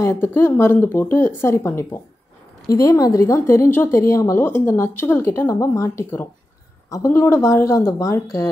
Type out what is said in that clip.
மருந்து போட்டு சரி பண்ணிப்போம். இதே மாதிரி தான் தெரிஞ்சோ தெரியாமலோ இந்த நச்சுகள் கிட்ட நம்ம மாட்டிக்கிறோம். அவங்களோட வாழ்கிற அந்த வாழ்க்கை.